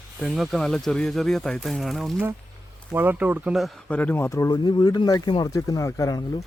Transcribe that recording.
തെങ്ങൊക്കെ നല്ല ചെറിയ ചെറിയ തൈത്തെങ്ങാണ്. ഒന്ന് വളമിട്ട് കൊടുക്കേണ്ട പരിപാടി മാത്രമേ ഉള്ളൂ. ഇനി വീടുണ്ടാക്കി മറച്ചു വെക്കുന്ന ആൾക്കാരാണെങ്കിലും.